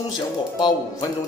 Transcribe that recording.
中小火煲5分钟。